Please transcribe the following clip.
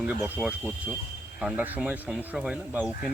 সঙ্গে বসবাস করছো, ঠান্ডার সময় সমস্যা হয় না বা ওপেন?